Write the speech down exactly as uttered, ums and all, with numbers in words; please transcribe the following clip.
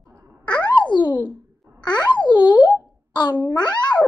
Are you? Are you a mouse?